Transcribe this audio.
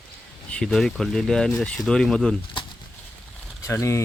शिदोरी खोललेली आहे आणि त्या शिदोरीमधून छानी.